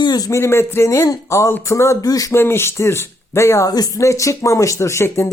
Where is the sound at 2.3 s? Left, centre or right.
Left.